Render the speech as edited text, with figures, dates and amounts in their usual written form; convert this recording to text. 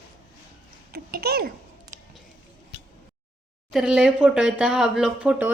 कुठे गेलो? तर लय फोटो येतं, हा ब्लॉग फोटो.